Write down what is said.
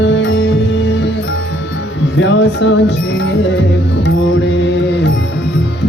व्यासांचे खुणे.